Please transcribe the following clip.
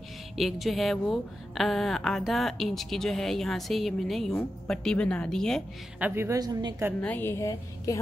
एक जो है वो आधा इंच की जो है यहाँ से ये मैंने यूँ पट्टी बना दी है। अब व्यूअर्स हमने करना ये है कि।